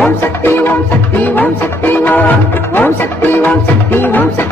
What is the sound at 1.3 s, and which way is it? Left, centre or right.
Music, left.